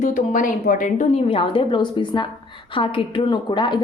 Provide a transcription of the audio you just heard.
ಇದು ತುಂಬಾ ಇಂಪಾರ್ಟೆಂಟು. ನೀವು ಯಾವುದೇ ಬ್ಲೌಸ್ ಪೀಸ್ನ ಹಾಕಿಟ್ರೂ ಕೂಡ.